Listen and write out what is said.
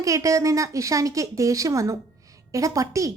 കേട്ട് നിന്ന ഇഷാനിക്ക് ദേഷ്യം വന്നു. എടാ പട്ടി,